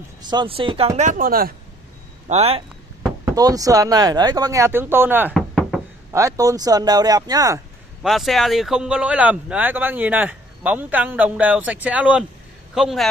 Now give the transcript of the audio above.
Sơn xi căng đét luôn này. Đấy, tôn sườn này, đấy các bác nghe tiếng tôn này. Đấy, tôn sườn đều đẹp nhá. Và xe thì không có lỗi lầm. Đấy các bác nhìn này, bóng căng đồng đều sạch sẽ luôn, không hề.